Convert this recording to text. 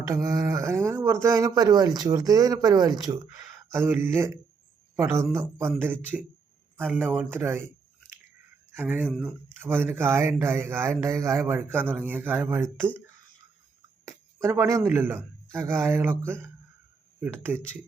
അങ്ങനെ വെറുതെ അതിനെ പരിപാലിച്ചു, വെറുതെ അതിനെ പരിപാലിച്ചു. അത് വലിയ പടർന്ന് പന്തലിച്ച് നല്ല പോലത്തിലായി. അങ്ങനെ നിന്നു. അപ്പോൾ അതിന് കായ ഉണ്ടായി, കായ ഉണ്ടായി, കായ പഴുക്കാൻ തുടങ്ങി. കായ പഴുത്ത് പിന്നെ പണിയൊന്നുമില്ലല്ലോ. ആ കായകളൊക്കെ എടുത്ത് വെച്ച്.